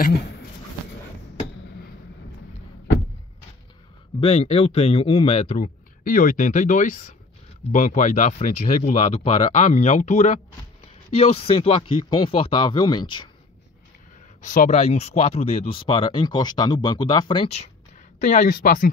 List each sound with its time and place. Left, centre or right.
4.2 s speech: left
14.4 s speech: left